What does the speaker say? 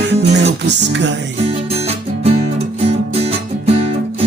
Не опускай.